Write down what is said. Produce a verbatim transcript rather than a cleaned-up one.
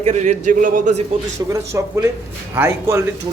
Rate যেগুলো বলতেছি পঁচিশশো করে, সবগুলি হাই কোয়ালিটি।